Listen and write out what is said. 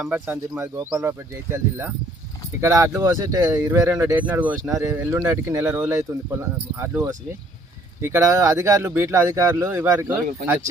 అంబటి సందీప్, మాది గోపాలరావుపేట, జగిత్యాల జిల్లా. ఇక్కడ అడ్లు పోసి 22 డేట్ నాడు కోసిన, ఎల్లుండికి నెల రోజులు అవుతుంది పొలం అడ్లు పోసి. ఇక్కడ అధికారులు, బీట్ల అధికారులు ఇవరకు వచ్చి.